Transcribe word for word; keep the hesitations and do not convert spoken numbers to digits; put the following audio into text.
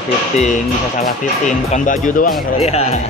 Fitting, bisa salah fitting, bukan baju doang salah. Iya.